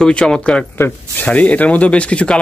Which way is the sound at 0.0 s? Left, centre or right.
Centre.